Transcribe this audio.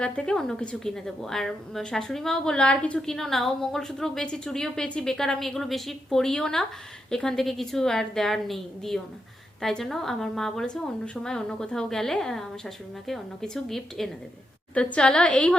থেকে অন্য কিছু কিনে দেবো। আর শাশুড়ি মাও বললো আর কিছু কিনো না, ও মঙ্গলসূত্র পেয়েছি, চুড়িও পেয়েছি, বেকার আমি এগুলো বেশি পরিও না, এখান থেকে কিছু আর দেওয়ার নেই, দিও না। তাই জন্য আমার মা বলেছে অন্য সময় অন্য কোথাও গেলে আমার শাশুড়ি মাকে অন্য কিছু গিফট এনে দেবে। তো চলো এই।